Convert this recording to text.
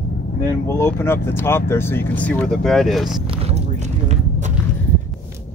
And then we'll open up the top there so you can see where the bed is. Over here.